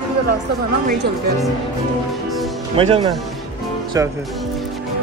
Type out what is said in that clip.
रास्ता था ना, वहीं चलते हैं। वहीं चलना है, चल फिर।